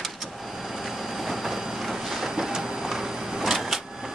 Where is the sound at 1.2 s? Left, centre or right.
Centre.